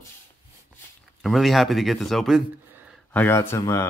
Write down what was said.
I'm really happy to get this open. I got some